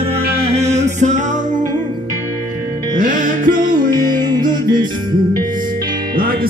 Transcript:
I hear a sound echo in the distance, like the